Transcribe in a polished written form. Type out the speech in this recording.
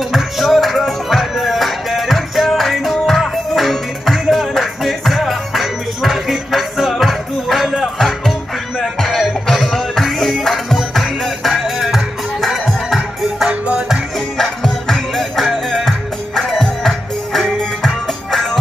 متشرب حلال، ده رمش عينه وحده بيدينا ناس مساحته، مش واخد لسه راحته ولا حقه في المكان. الطبلة دي لا ده الطبلة دي لا ده.